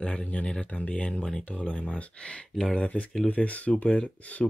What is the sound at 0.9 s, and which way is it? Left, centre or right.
Speech, left.